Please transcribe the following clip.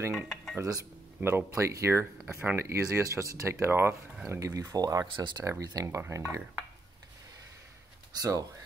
Or this metal plate here, I found it easiest just to take that off and it'll give you full access to everything behind here. So